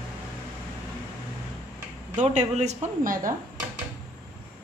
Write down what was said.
2 tablespoon मैदा।